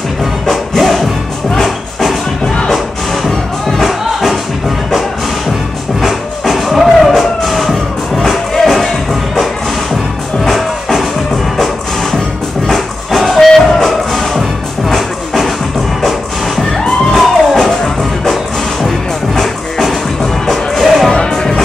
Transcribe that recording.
Yeah.